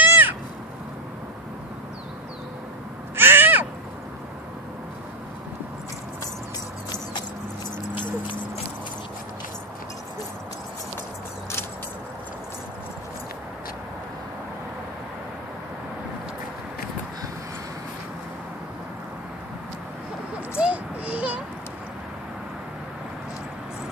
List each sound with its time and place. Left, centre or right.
0.0 s cat: right
3.2 s owl: right
20.5 s a sound: centre